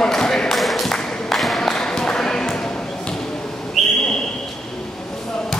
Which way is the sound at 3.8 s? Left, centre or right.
Centre.